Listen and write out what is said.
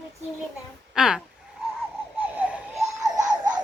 ชีวิตนะ อ่ะ